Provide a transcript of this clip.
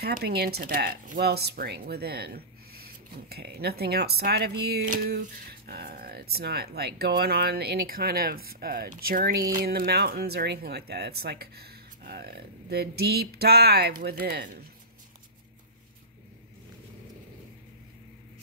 Tapping into that wellspring within. Okay, nothing outside of you. It's not like going on any kind of journey in the mountains or anything like that. It's like the deep dive within.